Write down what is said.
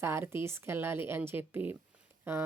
తీసుకెళ్ళాలి అని చెప్పి.